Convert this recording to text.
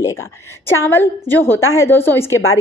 मिलेगा। चावल जो होता है दोस्तों, इसके बारीक।